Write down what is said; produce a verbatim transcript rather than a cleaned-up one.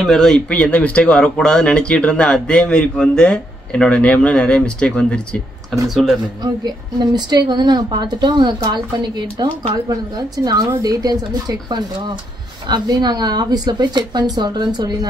மாரி தான் இப்போ எந்த மிஸ்டேக்கும் வரக்கூடாதுன்னு நினச்சிட்டு இருந்தேன். அதே மாரி இப்போ வந்து என்னோட நேமில் நிறைய மிஸ்டேக் வந்துருச்சு. அடுத்து சொல்லுறேன். ஓகே, இந்த மிஸ்டேக் வந்து நாங்கள் பார்த்துட்டோம். அவங்க கால் பண்ணி கேட்டோம். கால் பண்ணதுக்காக சரி நாங்களும் டீட்டெயில்ஸ் வந்து செக் பண்ணுறோம் அப்படின்னு நாங்கள் ஆஃபீஸில் போய் செக் பண்ணி சொல்கிறேன்னு சொல்லி.